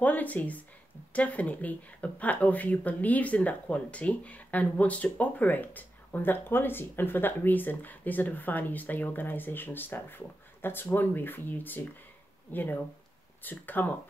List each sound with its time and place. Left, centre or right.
0.0 s speech: left